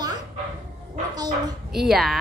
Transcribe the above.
Iya.